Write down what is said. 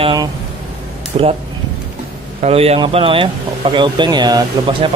Yang berat. Kalau yang apa namanya pakai obeng ya lepasnya.